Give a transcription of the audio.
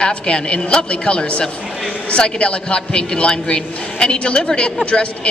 Afghan in lovely colors of psychedelic hot pink and lime green. And he delivered it dressed